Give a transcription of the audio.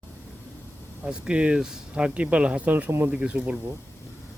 আজকে সাকিব আল হাসান সম্বন্ধে কিছু বলবো।